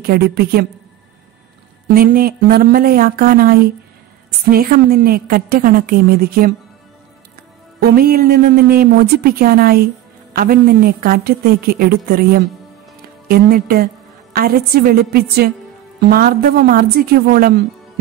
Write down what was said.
അടുപ്പിക്കും. നിന്നെ നിർമ്മലയാക്കാനായി സ്നേഹം നിന്നെ കറ്റകണക്കെ മെതിക്കും. ഉമിയിൽ നിന്ന് നിന്നെ മോചിപ്പിക്കാനായി അവൻ നിന്നെ കാറ്റത്തേക്ക് എടുത്തെറിയും. എന്നിട്ട് അരച്ചു വെളുപ്പിച്ച് മാർദ്ദവമാർജിക്കുവോളം.